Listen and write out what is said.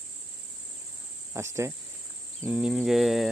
ಅಷ್ಟೇ. ನಿಮಗೆ.